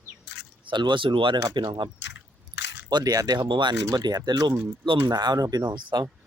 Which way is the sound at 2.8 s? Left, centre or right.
Right.